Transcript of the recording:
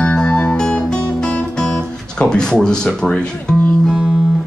It's called Before the Separation.